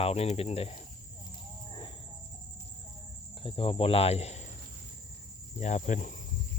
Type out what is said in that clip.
าวนี่ นี่เป็นได ใครจะว่าบ่หลาย ยาเพิ่น